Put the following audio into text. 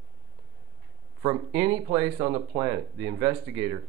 From any place on the planet, the investigator